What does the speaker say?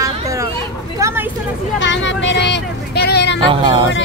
Pero, cama, pero era más peor.